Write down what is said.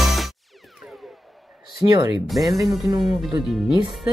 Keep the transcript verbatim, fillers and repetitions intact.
Signori, benvenuti in un nuovo video di mister.